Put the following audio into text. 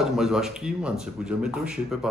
Mas eu acho que, mano, você podia meter o shape aí pra